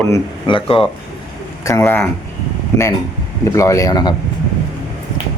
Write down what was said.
นแล้วก็ ข้างล่าง แน่นเรียบร้อยแล้วนะครับ